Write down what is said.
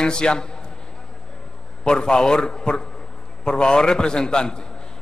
Por favor, representante.